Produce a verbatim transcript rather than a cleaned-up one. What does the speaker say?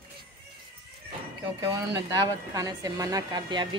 क्योंकि उन्होंने दावत खाने से मना कर दिया। अभी।